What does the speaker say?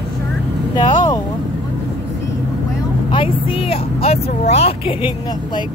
No. What did you see? A whale? I see us rocking like.